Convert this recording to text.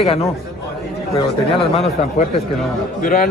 Ganó, pero tenía las manos tan fuertes que no. Durán.